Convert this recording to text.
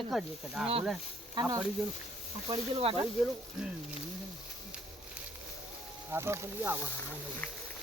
એક જ, એક જ. આ બોલે. આ પડી ગયેલું. આ પડી ગયેલું વાટો. પડી ગયેલું. આ તો પેલી આવે.